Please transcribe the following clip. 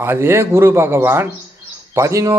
அதே குரு பகவான் 11